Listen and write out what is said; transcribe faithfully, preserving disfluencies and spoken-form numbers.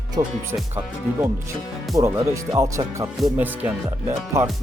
Çok yüksek katlı değil, onun için buraları işte alçak katlı meskenlerle, park.